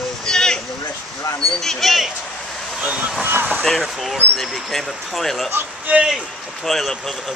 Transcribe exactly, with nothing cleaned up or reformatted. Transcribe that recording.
And the rest ran into it, and therefore they became a pile-up, a pile-up of, of.